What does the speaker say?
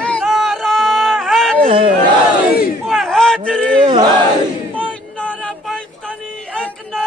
نعرہ حیدری! او حیدری! پنج نعرہ پنج تنی، ایک نعرہ۔